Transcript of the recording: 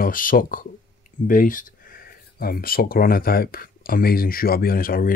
Sock based, sock runner type, amazing shoe. I'll be honest, I really